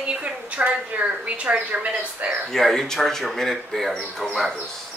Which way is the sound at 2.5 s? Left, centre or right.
Centre.